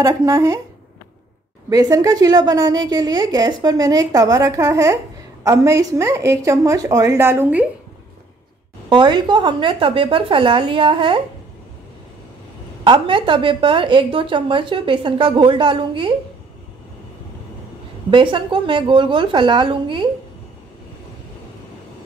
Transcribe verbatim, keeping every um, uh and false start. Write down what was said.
रखना है। बेसन का चीला बनाने के लिए गैस पर मैंने एक तवा रखा है। अब मैं इसमें एक चम्मच ऑयल डालूंगी। ऑयल को हमने तवे पर फैला लिया है। अब मैं तवे पर एक दो चम्मच बेसन का घोल डालूंगी। बेसन को मैं गोल गोल फैला लूँगी।